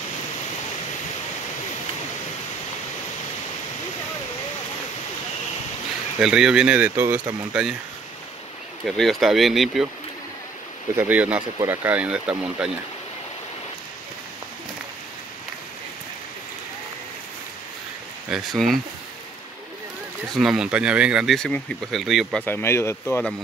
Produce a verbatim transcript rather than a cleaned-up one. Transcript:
El río viene de toda esta montaña. El río está bien limpio. Pues el río nace por acá en esta montaña. Es un, es una montaña bien grandísima y pues el río pasa en medio de toda la montaña.